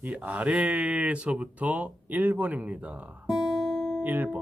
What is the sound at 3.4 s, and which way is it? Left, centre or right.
Guitar, centre.